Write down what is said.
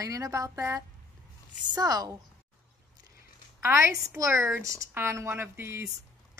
About that. So I splurged on one of these.